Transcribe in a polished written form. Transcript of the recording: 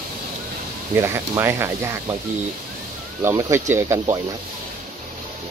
นี่แหละฮะไม้หายากบางที เราไม่ค่อยเจอกันบ่อยนัก